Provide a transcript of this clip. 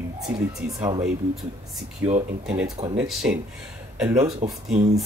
Utilities? How am I able to secure internet connection? A lot of things.